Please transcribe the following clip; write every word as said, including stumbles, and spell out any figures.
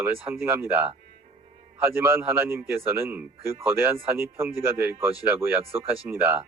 상징합니다. 하지만 하나님께서는 그 거대한 산이 평지가 될 것이라고 약속하십니다.